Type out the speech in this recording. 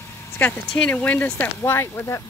It's got the tinted windows, that white with that